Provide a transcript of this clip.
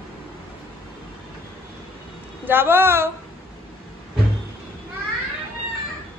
যাবো।